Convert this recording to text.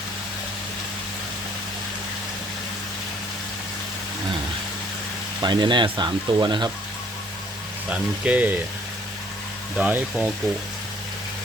ไปแน่ๆ3ตัวนะครับ สันเก้ ดอยโฟกุ